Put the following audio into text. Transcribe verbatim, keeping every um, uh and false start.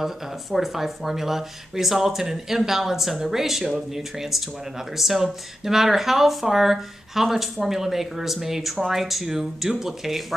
uh, fortified formula result in an imbalance in the ratio of nutrients to one another. So no matter how far, how much formula makers may try to duplicate